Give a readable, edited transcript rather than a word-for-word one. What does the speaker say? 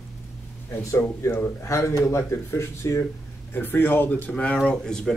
And so, you know, having the elected officials here, and Freeholder Tomaro has been